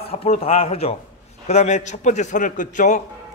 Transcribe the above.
4% 다 하죠. 그 다음에 첫 번째 선을 긋죠.